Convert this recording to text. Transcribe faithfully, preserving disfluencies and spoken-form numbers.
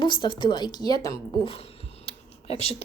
Був, ставте лайк, я там був. Якщо.